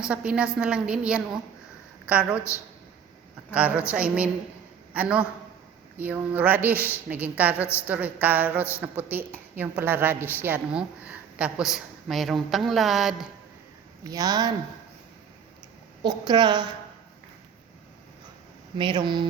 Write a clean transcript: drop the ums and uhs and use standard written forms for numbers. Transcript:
Sa Pinas na lang din, yan oh. Carrots. Carrots, I mean, ano, yung radish. Naging carrots to, carrots na puti. Yung pala radish yan, oh. Tapos, mayroong tanglad. Yan. Okra. Mayroong